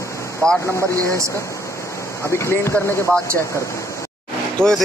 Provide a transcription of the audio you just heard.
Part number ये है इसका। अभी क्लीन करने के बाद चेक करते हैं। तो ये।